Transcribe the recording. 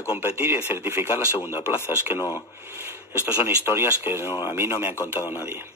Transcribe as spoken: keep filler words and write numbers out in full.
Competir y de certificar la segunda plaza. Es que no. Estos son historias que no, a mí no me han contado nadie.